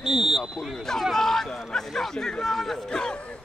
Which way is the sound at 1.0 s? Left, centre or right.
Centre.